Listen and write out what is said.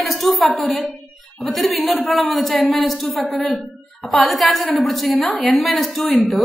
Minus 2 factorial. அப்போ திருப்பி இன்னொரு ப்ராப்ளம் வந்துச்சா, n minus 2 factorial. அப்போ அதுக்கு ஆன்சர் கண்டுபிடிச்சிங்கன்னா n minus 2 into.